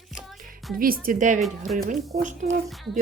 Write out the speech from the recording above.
209 гривень коштував.